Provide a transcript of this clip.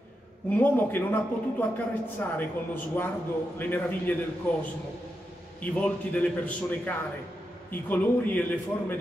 Un uomo che non ha potuto accarezzare con lo sguardo le meraviglie del cosmo, i volti delle persone care, i colori e le forme.